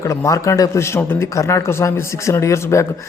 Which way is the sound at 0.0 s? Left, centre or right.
Left.